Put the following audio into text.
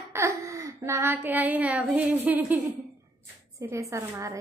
नहा के आई है अभी, इसीलिए शर्मा रही।